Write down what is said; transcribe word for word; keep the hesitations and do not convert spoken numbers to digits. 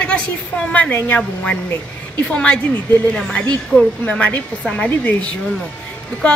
Gosi ifeọma na-enye bụ nwanne ifeọma dị n'idele na ma dị ikorukume ma dị pụsa ma dị beji ụnụ.